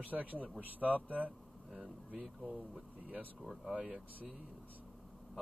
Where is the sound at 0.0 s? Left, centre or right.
Right.